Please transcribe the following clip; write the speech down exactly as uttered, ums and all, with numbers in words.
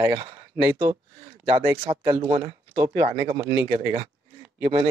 आएगा, नहीं तो ज़्यादा एक साथ कर लूँगा ना तो फिर आने का मन नहीं करेगा। ये मैंने।